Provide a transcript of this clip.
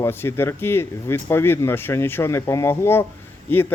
ці дирки, відповідно, що нічого не помогло. І